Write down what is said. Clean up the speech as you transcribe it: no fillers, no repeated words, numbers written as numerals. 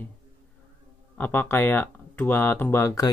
Apa kayak dua tembaga.